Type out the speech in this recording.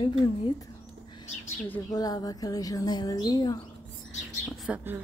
Bem bonito. Hoje eu vou lavar aquela janela ali, ó. Mostrar pra